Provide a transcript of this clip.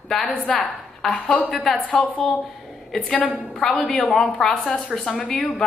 That is that. I hope that that's helpful. It's gonna probably be a long process for some of you, but